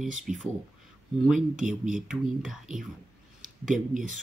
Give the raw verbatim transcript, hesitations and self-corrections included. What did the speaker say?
Before, when they were doing that evil, they were.